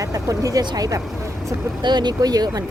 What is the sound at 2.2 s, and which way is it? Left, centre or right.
Speech, right.